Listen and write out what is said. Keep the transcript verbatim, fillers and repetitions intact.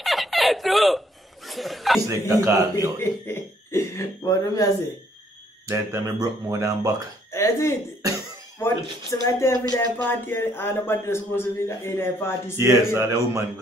Selector call me out. But let me say. That time I broke more than back. That's it. But so I tell me that party and nobody was supposed to be in that party. Yes, all the woman.